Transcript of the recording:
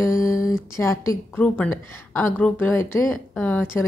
Chat ഗ്രൂപ്പുണ്ട്. ആ ഗ്രൂപ്പിലായിട്ട് ചെറിയ.